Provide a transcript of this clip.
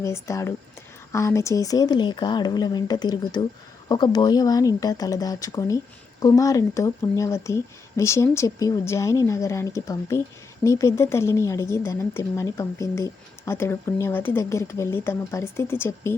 వేస్తాడు. ఆమె చేసేది లేక అడవుల వెంట తిరుగుతూ ఒక బోయవానింట తలదాచుకొని కుమారునితో పుణ్యవతి విషయం చెప్పి ఉజ్జయిని నగరానికి పంపి నీ పెద్ద తల్లిని అడిగి ధనం తెమ్మని పంపింది. అతడు పుణ్యవతి దగ్గరికి వెళ్ళి తమ పరిస్థితి చెప్పి.